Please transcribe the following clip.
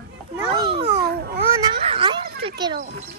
No. Oh, no, I have to get off.